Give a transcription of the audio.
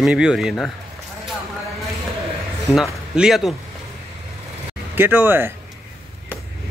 गर्मी भी हो रही है ना। ना लिया तू केटो है।